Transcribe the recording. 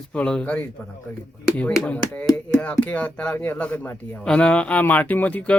પડે. કરવી જ પડે, કરવી જ પડે. એવું કોઈના માટે એ આખી આ તળાવની અલગ જ માટી આવે. અને આ માટીમાંથી કયો